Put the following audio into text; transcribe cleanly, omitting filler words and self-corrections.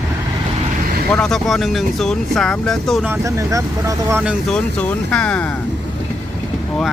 บนอทป1103และตู้นอนชั้นหนึ่งครับบนอทป1005โอ้